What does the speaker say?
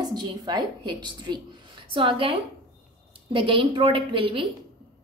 G5H3. So again the gain product will be